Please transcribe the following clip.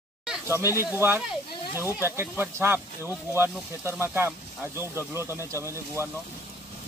ચમેલી ગુવાર જેવું પેકેટ પર છાપ એવું ગુવારનું ખેતરમાં કામ. આ જો ઢગલો તમે ચમેલી ગુવારનો.